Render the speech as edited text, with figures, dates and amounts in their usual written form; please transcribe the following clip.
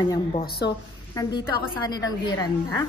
Kanyang boss. So, nandito ako sa kanilang veranda.